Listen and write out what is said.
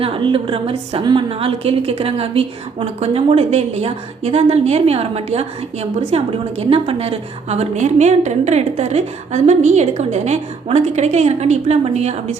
அள்ளு விடுற மாதிரி செம்ம 4 கேள்வி கேட்குறாங்க. அபி, உனக்கு கொஞ்சம் கூட இதே இல்லையா? எதாக இருந்தாலும் நேர்மையாக வர மாட்டியா? என் புருஷன் அப்படி உனக்கு என்ன பண்ணார்? அவர் நேர்மையாக டெண்டர் எடுத்தார், அது மாதிரி நீ எடுக்க வேண்டியதானே, உனக்கு கிடைக்கலங்கிறக்காண்டி இப்படிலாம் பண்ணுவியா அப்படின்னு.